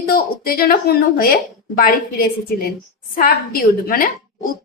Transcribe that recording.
উত্তেজনাপূর্ণ হয়ে বাড়ি ফিরে এসেছিলেন। সাবডিউড মানে।